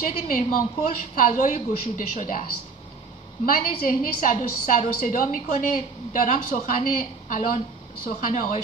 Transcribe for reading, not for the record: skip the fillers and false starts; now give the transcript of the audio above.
مهمانکش فضای گشوده شده است. من ذهنی سر و صدا می‌کنه. دارم الان سخن آقای.